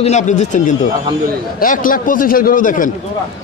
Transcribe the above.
কিনা আপনি দিচ্ছেন কিন্তু। আলহামদুলিল্লাহ। 1,25,000 গরু দেখেন।